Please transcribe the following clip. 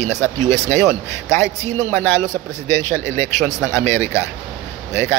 At US ngayon. Kahit sinong manalo sa presidential elections ng Amerika. Okay,